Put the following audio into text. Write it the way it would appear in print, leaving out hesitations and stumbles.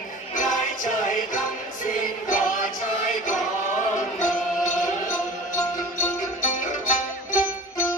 Gái trời thắm xin cỏ trái con.